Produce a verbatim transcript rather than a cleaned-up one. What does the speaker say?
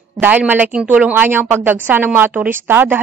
Dahil malaking tulong anya ang pagdagsa ng mga turista dahil